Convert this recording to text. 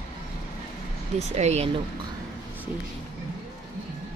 This area, look. See?